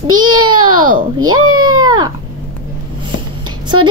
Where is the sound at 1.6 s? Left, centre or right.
Centre.